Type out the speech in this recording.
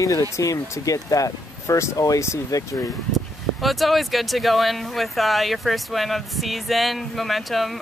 To the team to get that first OAC victory? Well, it's always good to go in with your first win of the season, momentum.